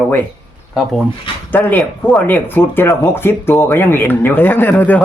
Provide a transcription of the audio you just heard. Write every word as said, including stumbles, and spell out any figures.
เว้ย ครับผม แต่เลขขั้วเลขสุดจะละหกสิบตัวก็ยังเล่นอยู่ ก็ยังเนี่ยเดียว